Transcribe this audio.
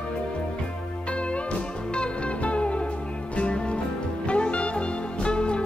(no speech)